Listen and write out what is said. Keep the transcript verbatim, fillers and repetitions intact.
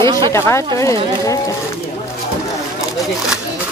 Cái gì đó tôi.